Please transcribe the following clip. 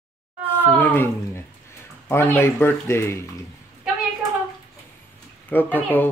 Swimming on my birthday. Come here, Coco. Go, Coco.